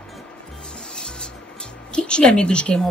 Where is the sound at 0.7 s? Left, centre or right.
Left.